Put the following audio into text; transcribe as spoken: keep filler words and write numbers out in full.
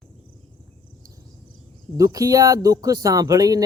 દુખિયા દુઃખ સાંભળીને.